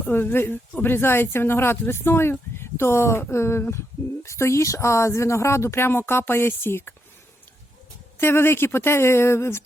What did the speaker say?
Обрізається виноград весною, то стоїш, а з винограду прямо капає сік. Це великі.